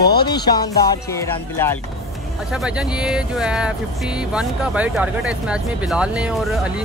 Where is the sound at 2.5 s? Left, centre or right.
Centre.